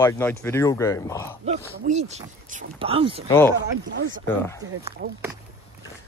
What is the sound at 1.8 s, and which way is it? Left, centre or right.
Speech, right.